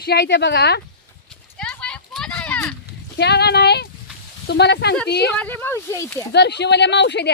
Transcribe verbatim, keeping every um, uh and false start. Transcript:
आहे ते बघा. ह्या का नाही तुम्हाला सांगते. मावशी. जर्शीवाल्या मावशी.